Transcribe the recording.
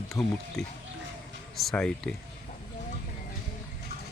মূর্তি সাইডে।